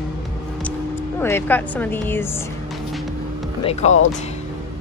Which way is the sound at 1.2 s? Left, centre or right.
Centre.